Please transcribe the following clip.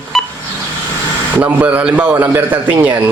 Number, halimbawa, number 13 yan.